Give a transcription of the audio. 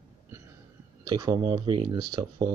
They form all readings to